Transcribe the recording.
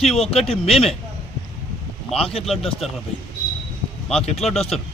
ప్రతి ఒక్కటి మేమే. మాకెట్లా అడ్డొస్తారు రాబోయ్, మాకెట్లా అడ్డొస్తారు?